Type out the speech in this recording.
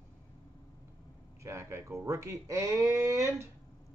Jack Eichel rookie and...